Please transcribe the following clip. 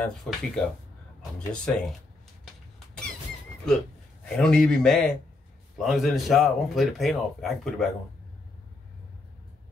Before she go. I'm just saying. Look, ain't no need to be mad. As long as it's in the shop, I'm gonna play the paint off. I can put it back on.